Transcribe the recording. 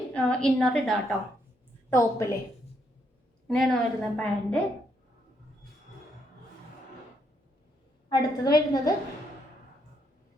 Inner ഇടാം കേട്ടോ ടോപ്പിൽ. ഇങ്ങനെയാണ് വരുന്ന പാൻറ്. അടുത്തത് വരുന്നത്.